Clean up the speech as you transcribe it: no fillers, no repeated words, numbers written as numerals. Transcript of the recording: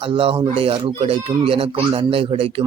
அல்லாஹ்வுடைய அருள் கிடைக்கும், எனக்கும் நன்மை கிடைக்கும்.